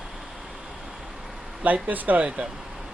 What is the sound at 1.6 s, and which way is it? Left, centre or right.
Speech, right.